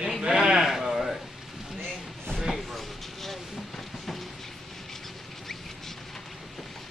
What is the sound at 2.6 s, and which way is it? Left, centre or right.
Speech, centre.